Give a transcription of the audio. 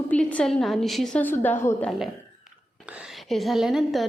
Please चल ना, निशीचंसुद्धा होत आलं आहे. हे झाल्यानंतर.